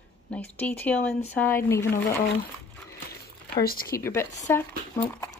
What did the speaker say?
Nice detail inside, and even a little purse to keep your bits separate.